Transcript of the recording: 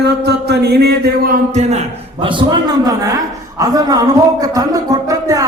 ತತ್ತ ನೀನೇ ದೇವ ಅಂತೇನ ಬಸವಣ್ಣಂದಾನ. ಅದನ್ನು ಅನುಭವಕ್ಕೆ ತಂದು ಕೊಟ್ಟದ್ದೇ.